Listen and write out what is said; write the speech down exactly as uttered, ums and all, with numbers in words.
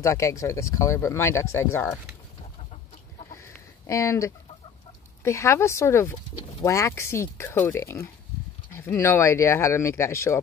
Duck eggs are this color, but my duck's eggs are. And they have a sort of waxy coating. I have no idea how to make that show up.